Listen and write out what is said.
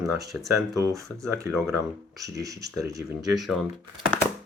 Centów, za kilogram 34,90.